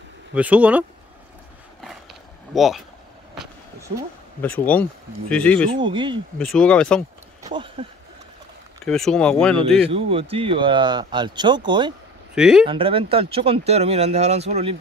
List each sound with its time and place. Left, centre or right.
0.3 s speech: centre
1.8 s a sound: centre
4.4 s speech: centre
5.7 s speech: centre
6.3 s speech: centre
7.4 s speech: centre
8.8 s speech: centre
9.8 s speech: right
12.4 s speech: centre
12.6 s speech: centre